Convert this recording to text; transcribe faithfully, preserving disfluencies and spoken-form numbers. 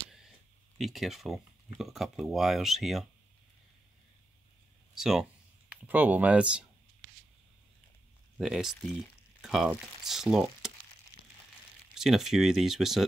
Be careful, you've got a couple of wires here. So the problem is the S D card slot. I've seen a few of these with